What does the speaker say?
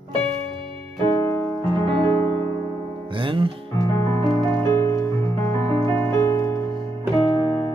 Then.